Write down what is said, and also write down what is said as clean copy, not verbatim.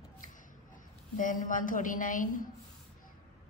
Then 139.